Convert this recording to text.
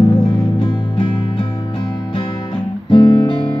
(no speech)